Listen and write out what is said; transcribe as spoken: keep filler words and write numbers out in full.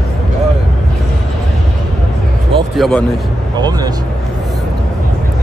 Geil. Ich brauch die aber nicht. Warum nicht?